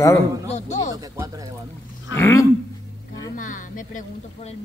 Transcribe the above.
Claro. Los dos. Que cuatro de Guadalupe. Cama, me pregunto por el.